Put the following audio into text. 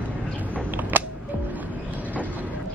(no speech)